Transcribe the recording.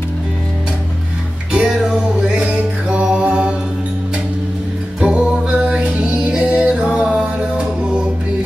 Getaway car, overheated automobile.